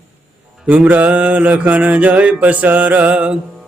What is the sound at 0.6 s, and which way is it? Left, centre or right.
Mantra, right.